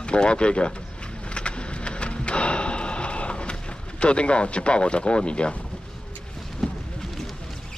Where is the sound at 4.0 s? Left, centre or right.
Left.